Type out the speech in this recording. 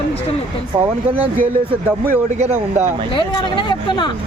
ఇష్టం లేదు, తెలుసు. పవన్ కళ్యాణ్ జైలు వేసే దమ్ము ఎవరికైనా ఉందా? లేదు కనుకనే చెప్తున్నా.